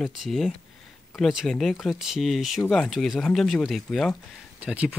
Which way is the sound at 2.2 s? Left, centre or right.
Centre.